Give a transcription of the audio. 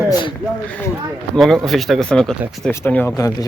Mogę użyć tego samego tekstu, już to nie mogę być.